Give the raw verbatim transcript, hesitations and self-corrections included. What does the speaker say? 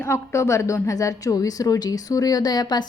October दोन हजार चोवीस रोजी सूर्योदयापासून.